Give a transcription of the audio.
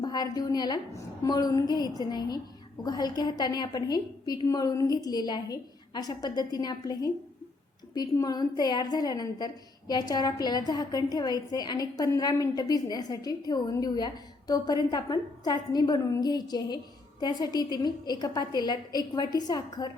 भार देऊन याला मळून घ्यायचं नाही. हलक्या हाताने आपण हे पीठ मळून घेतलेलं आहे. अशा पद्धतीने आपलं हे पीठ मळून तयार झाल्यानंतर याच्यावर आपल्याला झाकण ठेवायचं आहे आणि एक 15 मिनटं भिजण्यासाठी ठेवून देऊया. तोपर्यंत आपण चाचणी बनवून घ्यायची आहे. त्यासाठी इथे मी एका पातेल्यात एक वाटी साखर.